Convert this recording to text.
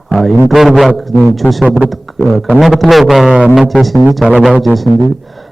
ఆ intro black నేను చూసేటప్పుడు కన్నడలో ఒక అమ్మాయి చేసింది, చాలా బాగా చేసింది.